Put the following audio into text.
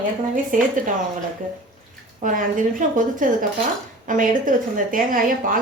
ஏற்கனவே சேர்த்துட்டோம் உங்களுக்கு. ஒரு 5 நிமிஷம் கொதிச்சதுக்கப்புறம் நம்ம எடுத்து வச்சிருந்த தேங்காயை பால்.